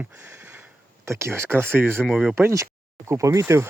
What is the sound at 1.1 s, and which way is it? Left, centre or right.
Speech, right.